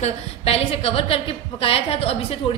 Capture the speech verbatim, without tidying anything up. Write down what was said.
पहले से कवर करके पकाया था, तो अब इसे थोड़ी।